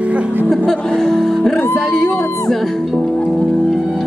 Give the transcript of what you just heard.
Разольется.